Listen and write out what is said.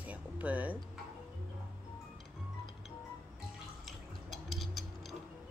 오픈.